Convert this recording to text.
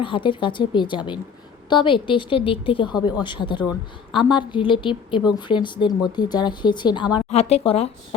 হাতের কাছে পেয়ে যাবেন। তবে টেস্টের দিক থেকে হবে অসাধারণ। আমার রিলেটিভ এবং ফ্রেন্ডসদের মধ্যে যারা খেয়েছেন আমার হাতে করা,